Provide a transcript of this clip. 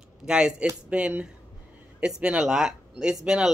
Guys, it's been a lot. It's been a